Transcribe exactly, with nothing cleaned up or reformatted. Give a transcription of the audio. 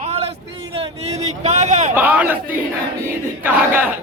பாலஸ்தீன நீதிக்காக. பாலஸ்தீன நீதிக்காக.